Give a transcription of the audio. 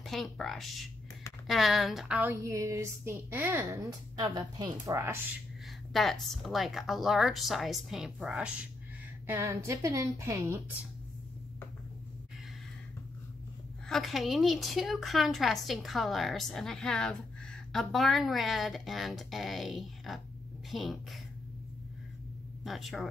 Paintbrush. And I'll use the end of a paintbrush that's like a large size paintbrush and dip it in paint. Okay, you need two contrasting colors, and I have a barn red and a pink. Not sure.